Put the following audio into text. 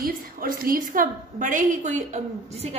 और स्लीव्स का बड़े ही कोई जिसे।